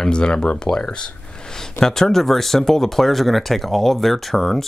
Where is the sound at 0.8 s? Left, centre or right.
Left.